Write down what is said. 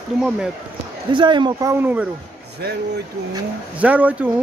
Do momento. Diz aí, irmão, qual é o número? 081 081.